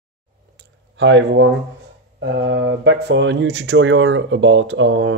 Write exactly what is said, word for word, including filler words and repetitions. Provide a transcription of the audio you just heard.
Hi everyone, uh, back for a new tutorial about uh,